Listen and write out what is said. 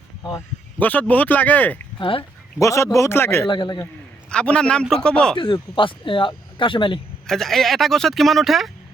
হয়। গছত বহুত লাগে? হ্যাঁ। গছত বহুত লাগে? লাগে লাগে। আপোনাৰ নামটো ক'ব? 5 কেজি, 5, কাশিম আলী। আচ্ছা, এটা গছত কিমান উঠে?